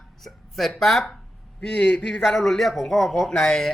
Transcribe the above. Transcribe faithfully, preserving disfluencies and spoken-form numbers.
เสร็จปั๊บพี่พี่วิวัฒน์อรุณเรียกผมเข้ามาพบใน